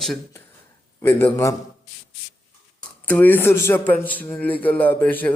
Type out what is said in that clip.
വിതരണം. സ്ത്രീ സുരക്ഷാ പെൻഷനിലേക്കുള്ള അപേക്ഷ.